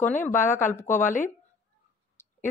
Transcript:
బాగా కలుపుకోవాలి.